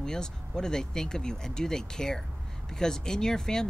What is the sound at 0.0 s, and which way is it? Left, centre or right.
Speech, centre.